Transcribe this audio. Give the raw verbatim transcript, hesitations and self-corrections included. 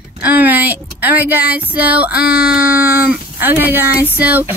Alright. Alright, guys. So, um, okay, guys. So,